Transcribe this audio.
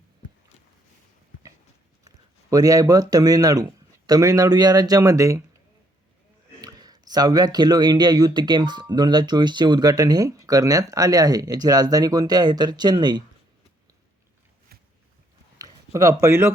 पर्याय ब तमिळनाडू. तमिळनाडू या राज्यामध्ये 6व्या खेलो India youth games 2024चे उद्घाटन हे करण्यात आले आहे. याची राजधानी कोणती आहे? तर चेन्नई. बघा, पहिलं.